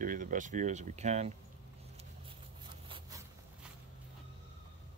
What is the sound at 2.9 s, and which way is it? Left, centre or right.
Zipper, centre.